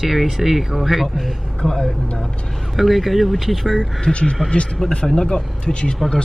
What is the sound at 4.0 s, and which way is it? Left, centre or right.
Speech, left.